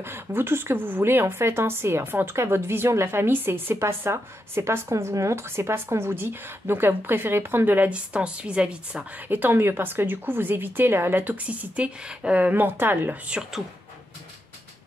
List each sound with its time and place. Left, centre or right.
0.0 s a woman's voice: right
4.8 s speech: right
7.9 s a woman's voice: centre
9.3 s speech: right